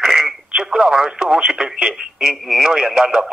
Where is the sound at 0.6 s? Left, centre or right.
Centre.